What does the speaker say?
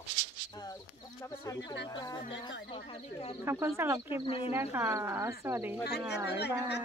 รับประทานข้าวด้วยกันนะทานด้วยกัน ขอบคุณสำหรับคลิปนี้นะคะ สวัสดีค่ะ บ๊ายบาย